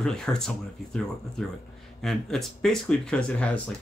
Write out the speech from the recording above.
Really hurt someone if you threw it. And it's basically because it has like